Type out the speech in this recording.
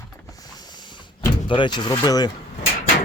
До речі, зробили.